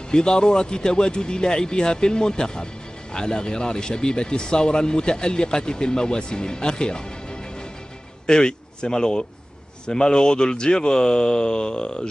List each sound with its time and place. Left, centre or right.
0.1 s a man's voice: left